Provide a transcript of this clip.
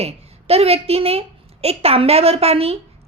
तर व्यक्तीने एक तांब्याभर पाणी.